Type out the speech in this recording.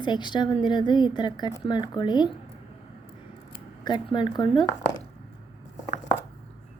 Extra ಬಂದಿರೋದು ಈ ಥರ ಕಟ್ ಮಾಡ್ಕೊಳ್ಳಿ. ಕಟ್ ಮಾಡಿಕೊಂಡು.